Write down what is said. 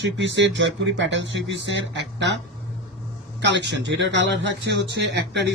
Three পিসের Jaipuri Patel three পিসের একটা কালেকশন, যেটার কালার থাকছে হচ্ছে একটা।